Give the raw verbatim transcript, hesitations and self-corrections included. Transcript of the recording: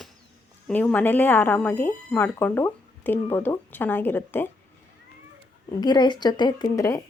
ನೀವು ಮನೇಲೇ ಆರಾಮಾಗಿ ಮಾಡಿಕೊಂಡು ತಿನ್ಬೋದು, ಚೆನ್ನಾಗಿರುತ್ತೆ. ಗೀ ರೈಸ್ ಜೊತೆ ತಿಂದರೆ.